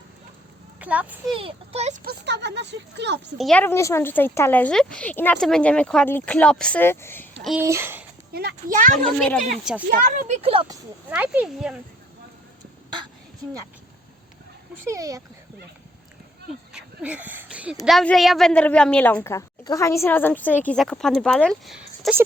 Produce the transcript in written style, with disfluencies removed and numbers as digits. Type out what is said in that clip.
Klopsy, to jest podstawa naszych klopsów. Ja również mam tutaj talerzyk i na tym będziemy kładli klopsy i będziemy robili ciasto. Ja robię klopsy. Najpierw jem ziemniaki. Muszę je jakoś ulepić. Dobrze, ja będę robiła mielonkę. Kochani, znalazłam tutaj jakiś zakopany badyl. To się